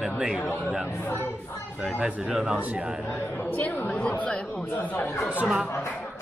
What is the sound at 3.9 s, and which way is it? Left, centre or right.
Speech, left.